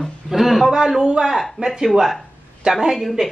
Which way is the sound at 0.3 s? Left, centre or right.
Centre.